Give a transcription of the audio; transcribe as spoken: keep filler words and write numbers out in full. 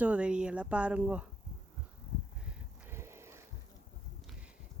தெரியல பாருங்கோ.